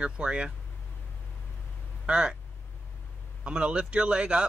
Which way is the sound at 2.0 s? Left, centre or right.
Centre.